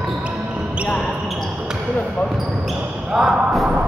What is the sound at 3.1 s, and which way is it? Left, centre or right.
Speech, centre.